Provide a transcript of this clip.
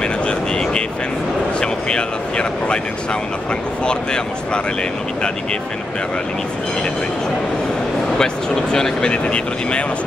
Manager di Gefen. Siamo qui alla fiera ProLight and Sound a Francoforte a mostrare le novità di Gefen per l'inizio 2013. Questa soluzione che vedete dietro di me è una